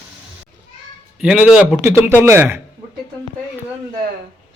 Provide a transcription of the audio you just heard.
ಏನಿದೆ, ಬುಟ್ಟಿ ತುಂಬತಲ್ಲ? ಬುಟ್ಟಿ ತುಂಬ ಇದೊಂದು.